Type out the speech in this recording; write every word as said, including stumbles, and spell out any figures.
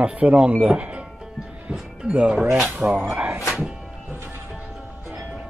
I fit on the the rat rod.